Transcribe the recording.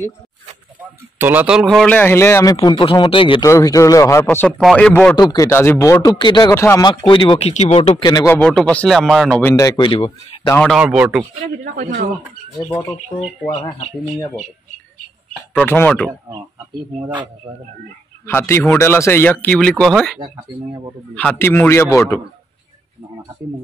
তলাতল ঘৰলৈ আহিলে আমি পোনপ্ৰথমতে গেটৰ ভিতৰলৈ অহাৰ পাছত পাওঁ এই বৰটোপ কেইটা। আজি বৰটোপ কেইটাৰ কথা আমাক কৈ দিব, কি কি বৰটোপ, কেনেকুৱা বৰটোপ আছিলে আমাৰ নবীন দাই কৈ দিব। ডাঙৰ ডাঙৰ বৰটোপ। এই বৰটোপটো কোৱা হয় হাতীমূৰীয়া বৰটোপ। প্ৰথমৰটো হাতী শুঁৰডাল আছে, হাতী শুঁৰডাল আছে, ইয়াক কি বুলি কোৱা হয়? ইয়াক হাতীমূৰীয়া বৰটোপ। হাতীমূৰীয়া বৰটোপ। নহয়, হাতী।